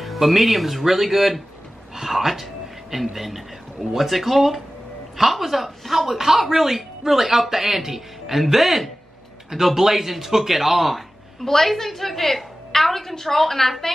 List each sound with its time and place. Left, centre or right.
0.0 s speech: centre
11.4 s a woman's voice: centre